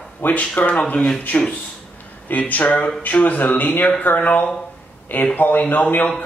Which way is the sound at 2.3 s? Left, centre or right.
Left.